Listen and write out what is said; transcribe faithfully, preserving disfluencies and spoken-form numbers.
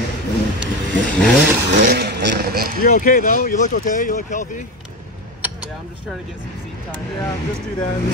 You're okay though. You look okay. You look healthy. Yeah, I'm just trying to get some seat time in. Yeah, just do that.